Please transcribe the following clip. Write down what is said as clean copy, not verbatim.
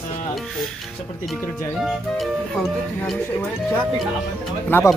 Seperti dikerjain. Bautnya dengan sik wae. Kenapa?